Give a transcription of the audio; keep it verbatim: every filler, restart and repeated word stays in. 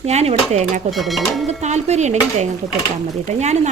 ഞാനിവിടെ തേങ്ങാക്കൊത്തിടുന്നുണ്ട്. നിങ്ങൾക്ക് താല്പര്യം ഉണ്ടെങ്കിൽ തേങ്ങാക്കൊത്തിട്ടാൽ മതി കേട്ടോ. ഞാൻ.